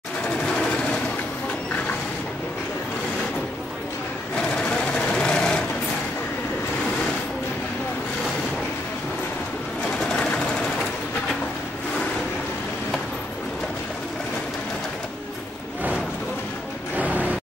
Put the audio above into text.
(no speech)